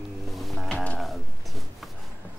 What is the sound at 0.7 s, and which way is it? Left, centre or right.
Music, centre.